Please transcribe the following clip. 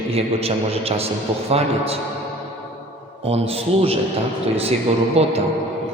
Jego trzeba może czasem pochwalić. On służy, tak? To jest jego robota.